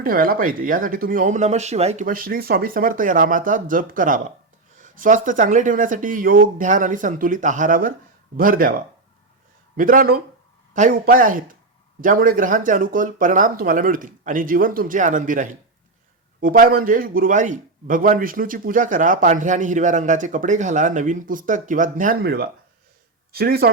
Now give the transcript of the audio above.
ठेवायला पाहिजे. यासाठी तुम्ही ओम नमः शिवाय किंवा श्री स्वामी समर्थ या नामाचा जप करावा. स्वास्थ्य चांगले ठेवण्यासाठी योग, ध्यान आणि संतुलित आहारावर भर द्यावा. मित्रांनो, काही उपाय आहेत ज्यामुळे ग्रहांचे अनुकूल परिणाम तुम्हाला मिळतील आणि जीवन तुमचे आनंदी राहील. उपाय म्हणजे गुरुवारी भगवान विष्णूची पूजा करा, पांढऱ्या आणि हिरव्या रंगाचे कपडे घाला, नवीन पुस्तक किंवा ज्ञान मिळवा. श्री स्वामी.